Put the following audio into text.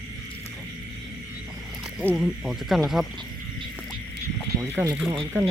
โอ้มันออกจากกันแล้วครับ ออกจากกันแล้วพี่น้องออกจากกัน